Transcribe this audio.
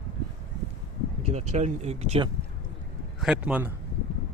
Gdzie hetman.